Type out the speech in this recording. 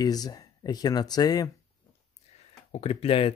Из эхинацеи укрепляет